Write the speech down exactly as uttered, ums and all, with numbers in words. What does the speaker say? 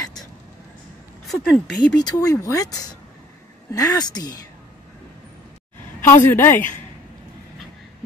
Flipping baby toy? What? Nasty. How's your day?